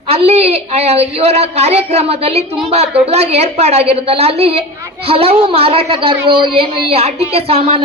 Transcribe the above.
ಅಲ್ಲಿ ಇವರ ಕಾರ್ಯಕ್ರಮದಲ್ಲಿ ತುಂಬಾ ದೊಡ್ಡದಾಗಿ ಏರ್ಪಾಡಾಗಿರುತ್ತಲ್ಲ, ಅಲ್ಲಿ ಹಲವು ಮಾರಾಟಗಾರರು ಏನು ಈ ಆಟಿಕೆ ಸಾಮಾನು.